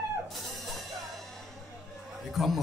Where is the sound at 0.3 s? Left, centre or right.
Centre.